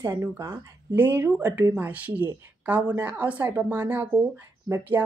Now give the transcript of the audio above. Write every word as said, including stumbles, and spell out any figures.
တို့ကလေထုအတွင်းမှာရှိတဲ့ကာဗွန်ဒိုင်အောက်ဆိုက်ပမာဏကိုမပြော